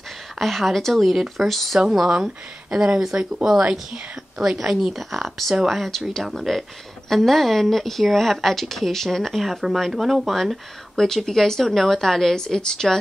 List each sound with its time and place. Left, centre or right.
0.4 s a woman's voice: centre
1.1 s a woman's voice: centre
2.0 s speech: centre
3.7 s a woman's voice: centre